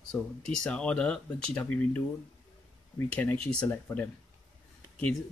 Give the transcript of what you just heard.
So these are all the Benci Tapi Rindu we can actually select for them. Okay,